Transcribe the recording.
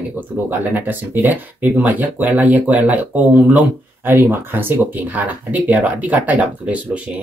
တွေကို သူတို့က လက်နက်တပ်ဆင်ပေးတယ်။ ပြီးပြီးမှ ရပ်ကွက်လိုက် ရပ်ကွက်လိုက် အကုန်လုံး အဲ့ဒီမှာ ခံစစ်ကို ပြင်ထားတာ။ အဓိကကတော့ အဓိကတိုက်တာ ဘယ်သူလဲဆိုလို့ရှိရင်